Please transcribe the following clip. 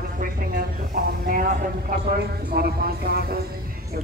Briefing is on now in club room, modified drivers.